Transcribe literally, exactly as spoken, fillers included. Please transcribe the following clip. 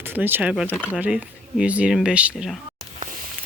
Altılı çay bardakları yüz yirmi beş lira.